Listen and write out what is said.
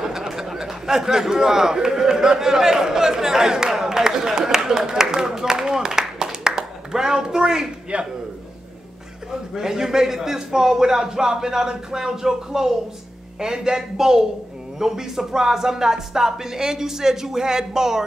That nigga wild. Nice round, nice round. Round three. Yeah. And you made it this far without dropping. I done clowned your clothes and that bowl. Don't be surprised I'm not stopping. And you said you had bars.